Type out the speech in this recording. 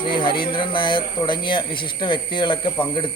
ശ്രീ ഹരീന്ദ്രൻ നായർ തുടങ്ങിയ വിശിഷ്ട വ്യക്തികളൊക്കെ പങ്കെടുത്തു.